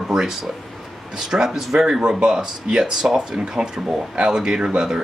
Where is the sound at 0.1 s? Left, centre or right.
Centre.